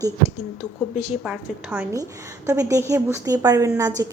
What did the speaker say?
কেকটি কিন্তু খুব বেশি পারফেক্ট হয়নি, তবে দেখে বুঝতেই পারবেন না যে।